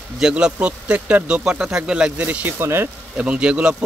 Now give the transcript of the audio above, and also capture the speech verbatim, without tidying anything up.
যেগুলো প্রত্যেকটার দোপাট্টা থাকবে লাক্সারি শিফনের এবং যেগুলো।